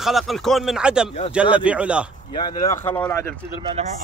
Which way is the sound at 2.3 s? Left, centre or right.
Centre.